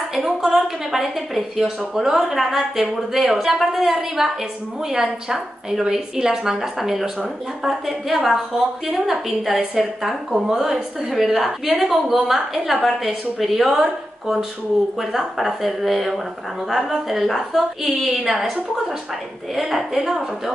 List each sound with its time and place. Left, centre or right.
0.5 s a woman's voice: centre
4.9 s a woman's voice: centre
19.7 s speech: centre